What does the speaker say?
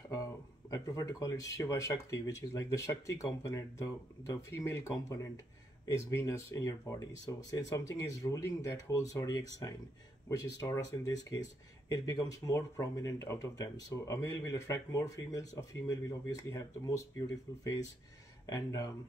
I prefer to call it Shivashakti, which is like the Shakti component, the female component is Venus in your body. So say something is ruling that whole zodiac sign, which is Taurus in this case, it becomes more prominent out of them. So a male will attract more females, a female will obviously have the most beautiful face, and